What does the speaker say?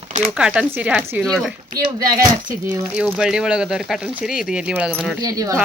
ಇವು ಕಾಟನ್ ಸೀರೆ ಹಾಕ್ಸಿವಿ ನೋಡ್ರಿ. ಇವು ಬ್ಯಾಗ ಹಾಕ್ಸಿದ್ವಿ ಇವು. ಇವು ಬಳ್ಳಿ ಒಳಗದವ್ರಿ ಕಾಟನ್ ಸೀರೆ, ಇದು ಎಲ್ಲಿ ಒಳಗದ ನೋಡ್ರಿ. ಎಲಿ.